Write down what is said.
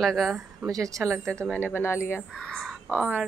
लगा, मुझे अच्छा लगता है तो मैंने बना लिया। और।